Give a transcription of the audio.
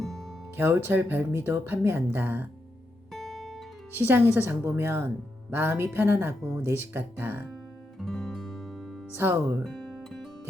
겨울철 별미도 판매한다. 시장에서 장보면 마음이 편안하고 내 집 같다. 서울.